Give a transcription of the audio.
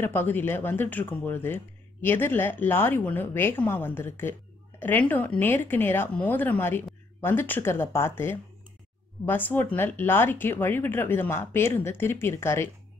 பகுதியில் வந்துட்டு இருக்கும்பொழுது எதிரில் லாரி ஒன்று வேகமாக வந்திருக்கு. ரெண்டும் நேருக்கு நேராக மோதுற மாதிரி வந்துட்டு இருக்கிறத பார்த்து பஸ் ஓட்டுநர் லாரிக்கு வழிவிடுற விதமாக பேருந்தை திருப்பி இருக்காரு.